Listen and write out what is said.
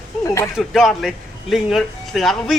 โอ้โหมันสุดยอดเลย ลิงก็เสือก็วิ่ง